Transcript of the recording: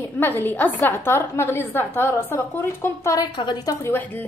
مغلي الزعتر. مغلي الزعتر سبق وريتكم الطريقة، غادي تاخدي واحد.